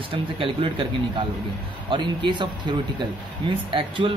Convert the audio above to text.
System से calculate करके निकालोगे। और in case of theoretical means actual।